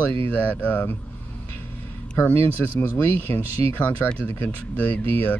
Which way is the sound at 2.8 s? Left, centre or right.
Left.